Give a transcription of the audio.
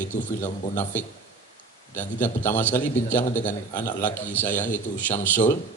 Itu filem Munafik. Dan kita pertama sekali bincang dengan anak lelaki saya, iaitu Syamsul.